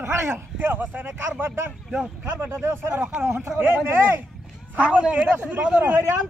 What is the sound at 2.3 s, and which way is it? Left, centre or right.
Speech, right.